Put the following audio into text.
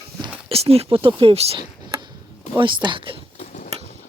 Сніг потопився. Ось так.